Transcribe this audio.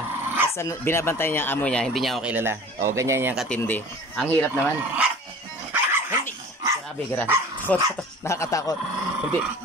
Basta binabantay niya ang amo niya, hindi niya ako kilala. O, ganyan niya katindi. Ang hirap naman. Hindi. Grabe, grabe. Takot, takot. Nakakatakot. Hindi.